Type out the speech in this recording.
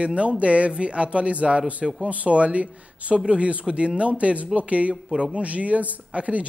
Não deve atualizar o seu console sobre o risco de não ter desbloqueio por alguns dias, acredite.